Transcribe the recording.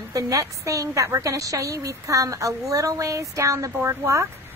The next thing that we're going to show you, we've come a little ways down the boardwalk.